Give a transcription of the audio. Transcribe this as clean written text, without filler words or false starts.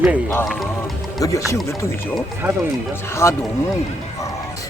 예, 예. 아, 여기가 시흥 몇 동이죠? 4동입니다. 4동. 아,